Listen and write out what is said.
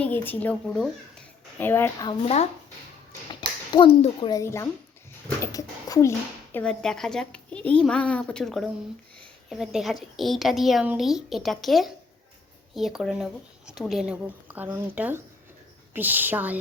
গেছিলো পুরো। এবার আমরা এটা বন্ধ করে দিলাম, এটাকে খুলি। এবার দেখা যাক, এই মা প্রচুর গরম। এবার দেখা যাক, এইটা দিয়ে আমি এটাকে ইয়ে করে নেব, তুলে নেব, কারণ এটা বিশাল।